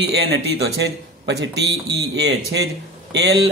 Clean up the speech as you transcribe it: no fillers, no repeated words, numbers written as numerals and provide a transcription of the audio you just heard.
N T તો છે જ, પછી TEA છે જ, L.